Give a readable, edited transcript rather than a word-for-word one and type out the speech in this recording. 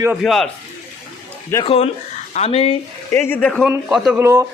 প্রিয় ভিউয়ার্স, দেখুন আমি এই যে দেখুন কতগুলো।